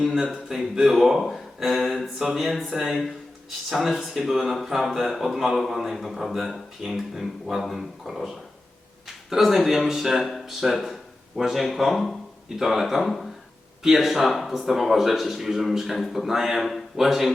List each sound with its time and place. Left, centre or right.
0.0 s speech: centre